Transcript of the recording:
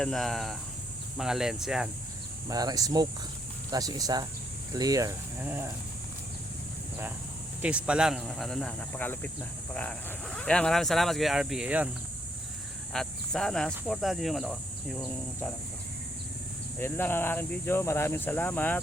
Na mga lens yan. Marang smoke. Tapos yung isa, clear. Ayan. Diba? Case pa lang, ano na, napakalupit na. Napaka. Ayan, maraming salamat Kuya RB. Ayun. At sana, supportahan niyo yung channel ko. Ayun lang ang aking video. Maraming salamat.